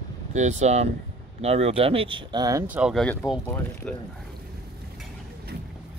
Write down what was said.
There's no real damage, and I'll go get the ball by.